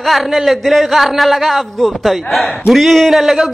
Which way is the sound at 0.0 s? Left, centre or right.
Centre.